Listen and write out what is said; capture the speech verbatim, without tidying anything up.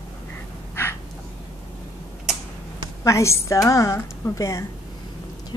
맛있어, 보배야.